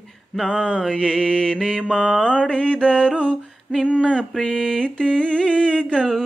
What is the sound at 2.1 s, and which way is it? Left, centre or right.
Mantra, right.